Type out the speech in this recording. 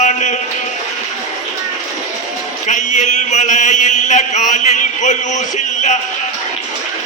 കയ്യിൽ വളയില്ല, കാലിൽ കൊലൂസില്ല.